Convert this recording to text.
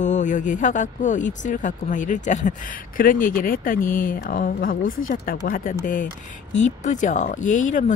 여기 혀 같고 입술 같고 막 이럴 줄 알은 그런 얘기를 했더니 막 웃으셨다고 하던데 이쁘죠. 얘 이름은.